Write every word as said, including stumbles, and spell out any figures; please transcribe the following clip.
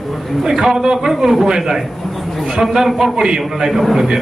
ওই খাওয়া দাওয়া করে গরু ঘুমিয়ে যায়, সন্ধ্যার পর পরই আমরা লাইট অফ করে দিই।